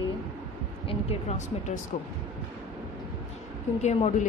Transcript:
इनके ट्रांसमीटर्स को, क्योंकि मॉड्यूलेशन।